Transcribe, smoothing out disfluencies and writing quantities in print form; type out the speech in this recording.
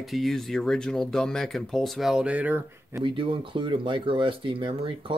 To use the original DoMEC and pulse validator, and we do include a micro SD memory card.